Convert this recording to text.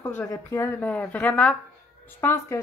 Pas que j'aurais pris elle, mais vraiment, je pense que